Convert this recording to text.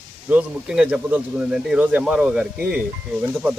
ఈరోజు ముఖ్యంగా చెప్పదలుచుకుంది ఏంటంటే, ఈరోజు ఎంఆర్ఓ గారికి వినతిపత్రం.